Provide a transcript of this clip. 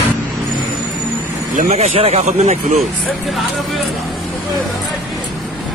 لما اجي أشارك هاخد منك فلوس. اكتب على بيضة.